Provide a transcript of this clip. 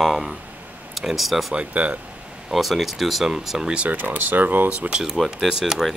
and stuff like that. Also need to do some research on servos, which is what this is right